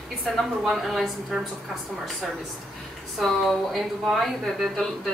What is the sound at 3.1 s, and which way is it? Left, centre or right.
Speech, centre.